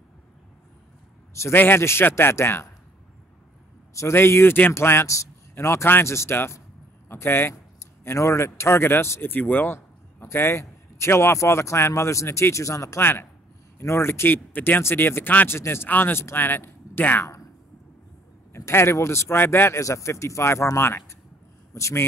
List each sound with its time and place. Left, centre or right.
1.5 s speech: left
3.9 s a man's voice: left
4.2 s speech: left
8.0 s speech: left
9.8 s speech: left
13.0 s speech: left
18.7 s speech: left
19.8 s speech: left